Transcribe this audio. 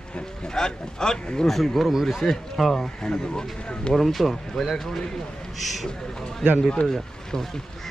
গরু গরম হয়ে গেছে। হ্যাঁ, গরম তো। যান ভিতরে যান, সমস্যা।